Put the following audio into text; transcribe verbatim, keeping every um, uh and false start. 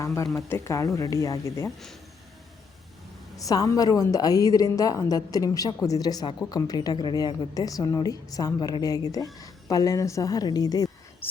ಸಾಂಬಾರು ಮತ್ತು ಕಾಳು ರೆಡಿಯಾಗಿದೆ. ಸಾಂಬಾರು ಒಂದು ಐದರಿಂದ ಒಂದು ಹತ್ತು ನಿಮಿಷ ಕುದಿದ್ರೆ ಸಾಕು, ಕಂಪ್ಲೀಟಾಗಿ ರೆಡಿ ಆಗುತ್ತೆ. ಸೊ ನೋಡಿ, ಸಾಂಬಾರು ರೆಡಿಯಾಗಿದೆ, ಪಲ್ಯನೂ ಸಹ ರೆಡಿ ಇದೆ.